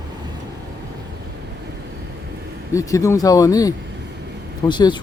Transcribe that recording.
이 기둥사원이 도시의